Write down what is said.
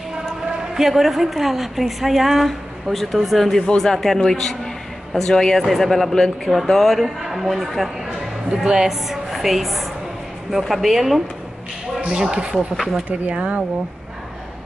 E agora eu vou entrar lá pra ensaiar. Hoje eu tô usando e vou usar até a noite as joias da Isabela Blanco, que eu adoro. A Mônica do Glass fez meu cabelo. Vejam que fofo aqui o material, ó.